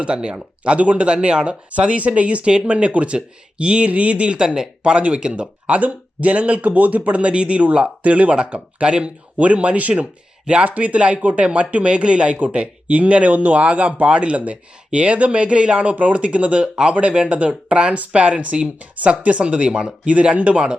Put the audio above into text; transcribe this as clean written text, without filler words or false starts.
തന്നെയാണ്. അതുകൊണ്ട് തന്നെയാണ് സതീശന്റെ ഈ സ്റ്റേറ്റ്മെന്റിനെ കുറിച്ച് ഈ രീതിയിൽ തന്നെ പറഞ്ഞു വെക്കുന്നത്. അതും ജനങ്ങൾക്ക് ബോധ്യപ്പെടുന്ന രീതിയിലുള്ള തെളിവടക്കം. കാര്യം ഒരു മനുഷ്യനും രാഷ്ട്രീയത്തിലായിക്കോട്ടെ മറ്റു മേഖലയിലായിക്കോട്ടെ ഇങ്ങനെ ഒന്നും ആകാൻ പാടില്ലെന്ന്. ഏത് മേഖലയിലാണോ പ്രവർത്തിക്കുന്നത് അവിടെ വേണ്ടത് ട്രാൻസ്പാരൻസിയും സത്യസന്ധതയുമാണ്. ഇത് രണ്ടുമാണ്.